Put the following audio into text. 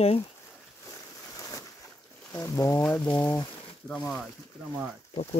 Hein? É bom, é bom. Tira mais, tira mais.